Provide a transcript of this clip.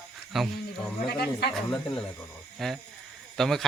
અમને તો નહીં લાગવાનું. હે, તમે.